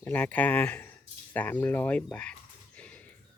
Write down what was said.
ราคา300 บาท